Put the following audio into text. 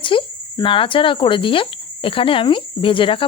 নাড়াচাড়া করে দিয়ে এখানে আমি ভেজে রাখা।